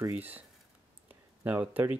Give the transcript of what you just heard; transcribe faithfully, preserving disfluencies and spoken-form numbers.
Now thirty.